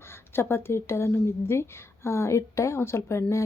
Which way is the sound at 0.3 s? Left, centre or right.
Left.